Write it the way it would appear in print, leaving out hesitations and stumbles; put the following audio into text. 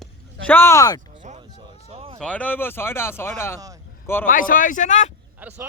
Shot. ছয়টা হইব, ছয়টা, ছয়টা করো। ভাই, ছয় হইছে না?